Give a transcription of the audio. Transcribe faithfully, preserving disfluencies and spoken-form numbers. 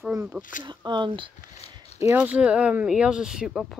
From book, and he has a um he has a super.